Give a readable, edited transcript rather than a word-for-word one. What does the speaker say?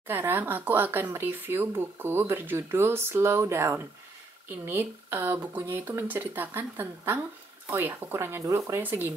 Sekarang aku akan mereview buku berjudul Slow Down. Ini bukunya itu menceritakan tentang, oh ya, ukurannya dulu, ukurannya segini.